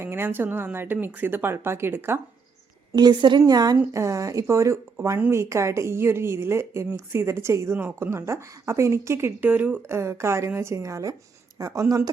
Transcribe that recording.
എങ്ങനെയാണെന്ന് വെച്ചാൽ ഒന്ന് നന്നായിട്ട് മിക്സ് ചെയ്ത് പൾപ്പാക്കി എടുക്കുക. ഗ്ലിസറിൻ ഞാൻ ഇപ്പോൾ ഒരു 1 വീക്കായിട്ട് ഈ ഒരു രീതിയിൽ മിക്സ് ചെയ്തിട്ട് ചെയ്ത് നോക്കുന്നുണ്ട്. അപ്പോൾ എനിക്ക് കിട്ടിയൊരു കാര്യം എന്ന് വെച്ച് കഴിഞ്ഞാൽ, ഒന്നാമത്തെ